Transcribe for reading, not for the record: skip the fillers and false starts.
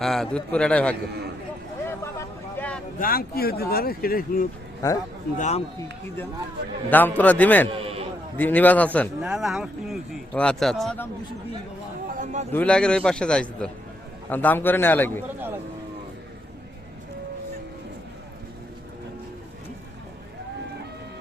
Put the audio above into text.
হ্যাঁ, দুধপুর এটাই ভাগ্য। দাম কি হতে পারে সেটাই শুনো। হ্যাঁ, দাম কি কি দাম? দাম তোরা দিবেন, নিবাস আছেন? না না, আমার শুনেছি। ও আচ্ছা আচ্ছা, 2 লাখের ওই পাশে যাইছে তো, দাম করে নেওয়া লাগবে।